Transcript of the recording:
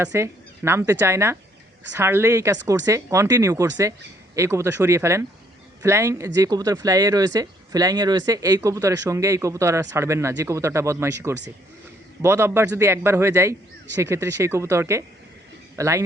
আছে, নামতে চায় না, ছাড়লেই এই কাজ করছে, কন্টিনিউ করছে, এই কবুতর সরিয়ে ফেলেন। ফ্লাইং, যে কবুতর ফ্লাইয়ে রয়েছে, এই কবুতরের সঙ্গে এই কবুতর আর ছাড়বেন না যে কবুতরটা বদমাইশি করছে। বদ অভ্যাস যদি একবার হয়ে যায় সেক্ষেত্রে সেই কবুতরকে লাইন।